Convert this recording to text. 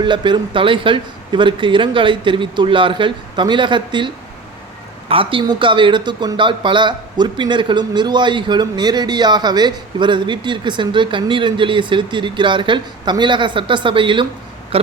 உள்ள பெரும் தலைகள் இவருக்கு இரங்கலை தெரிவித்துள்ளார்கள். தமிழகத்தில் அதிமுகவை எடுத்துக்கொண்டால் பல உறுப்பினர்களும் நிர்வாகிகளும் நேரடியாகவே இவரது வீட்டிற்கு சென்று கண்ணீர் அஞ்சலியை செலுத்தியிருக்கிறார்கள். தமிழக சட்டசபையிலும்.